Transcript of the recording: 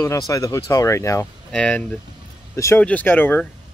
Outside the hotel right now, and the show just got over.